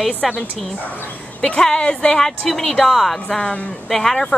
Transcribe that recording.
May 17th because they had too many dogs. They had her for